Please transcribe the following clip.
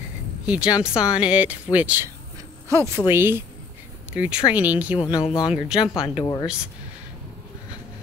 He jumps on it, which hopefully through training he will no longer jump on doors.